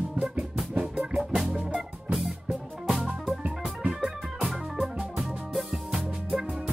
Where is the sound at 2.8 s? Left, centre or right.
Centre.